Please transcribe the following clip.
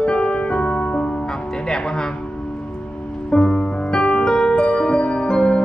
Không, tiếng đẹp quá ha.